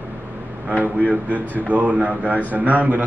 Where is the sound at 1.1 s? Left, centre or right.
Right.